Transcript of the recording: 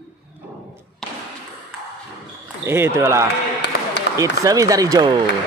Itulah. Itu servis dari Joe.